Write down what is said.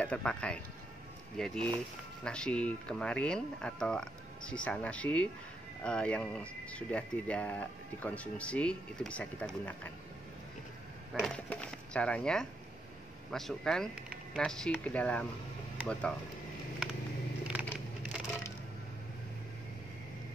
Terpakai. Jadi nasi kemarin atau sisa nasi yang sudah tidak dikonsumsi itu bisa kita gunakan. Nah, caranya masukkan nasi ke dalam botol.